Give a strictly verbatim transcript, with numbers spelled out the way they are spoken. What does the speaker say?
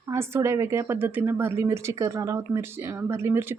आज थोड्या वेगळ्या पद्धतीनं भरली मिरची करणार आहोत. मिरची भरली मिरची.